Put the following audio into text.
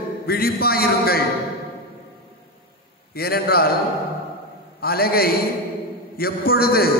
விழிப்பாயிருங்கள். ஏனென்றால் அலகை எப்பொழுது